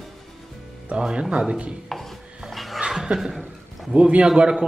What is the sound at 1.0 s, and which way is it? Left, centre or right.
Speech, right.